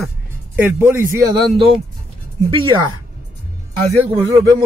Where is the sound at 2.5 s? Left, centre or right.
Centre.